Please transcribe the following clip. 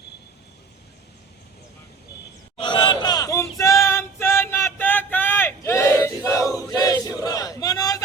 तुमचं आमचं नातं काय? मनोज.